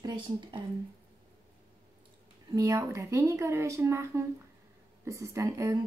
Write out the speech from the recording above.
Entsprechend mehr oder weniger Röhrchen machen, bis es dann